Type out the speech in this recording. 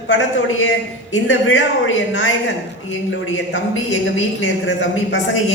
படத்தோடைய இந்த விழாவுடைய நாயகன் எங்களுடைய தம்பி, எங்க வீட்டில் இருக்கிற தம்பி, பசங்க.